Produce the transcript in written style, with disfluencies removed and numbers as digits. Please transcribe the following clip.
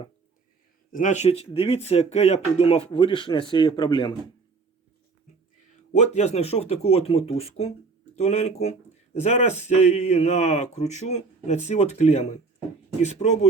Значить, дивіться, яке я придумав вирішення цієї проблеми. От я знайшов таку от мотузку тоненьку. Зараз я її накручу на ці от клеми. І спробую.